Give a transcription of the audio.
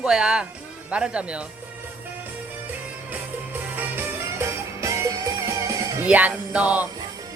거야. 말하자면. 야, 너.